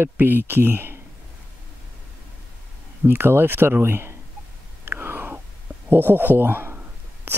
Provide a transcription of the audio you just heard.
Копейки. Николай II. Охо-хо.